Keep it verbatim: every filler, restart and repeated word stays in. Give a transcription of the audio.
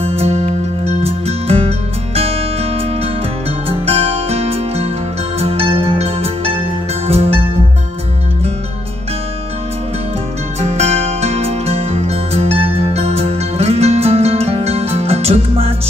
I took my